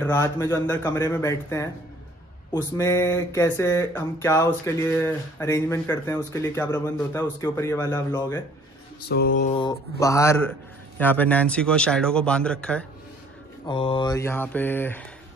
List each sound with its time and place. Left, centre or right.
0.0 s speech: centre
9.1 s mantra: left
9.5 s speech: centre
13.7 s speech: centre